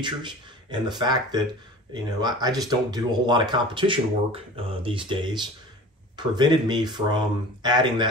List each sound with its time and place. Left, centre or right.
0.0 s speech: centre